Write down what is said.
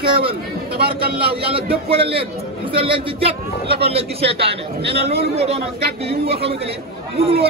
Xéewal tabarkallaahu, Yàlla dëppale leen, musal leen ci cat, lafal leen ci seytaane. Nee na loolu moo doonoon kàddu yu mu xamante ne mënul woon.